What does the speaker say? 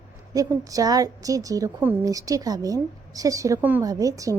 দেখুন, যার যে যেরকম মিষ্টি খাবেন সে সেরকমভাবে চিনি।